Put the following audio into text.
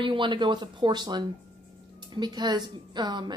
You want to go with a porcelain because